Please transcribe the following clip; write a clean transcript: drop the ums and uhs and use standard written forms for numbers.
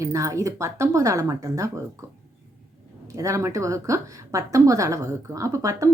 இது 19ஆல் மட்டும்தான் வகுக்கும். எதால் மட்டும் வகுக்கும்? 19ஆல் வகுக்கும். அப்போ 19.